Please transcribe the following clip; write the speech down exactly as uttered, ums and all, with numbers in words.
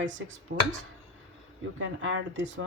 Five six spoons you can add this one.